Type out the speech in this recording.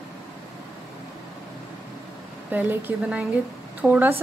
पहले के बनाएंगे थोड़ा सा।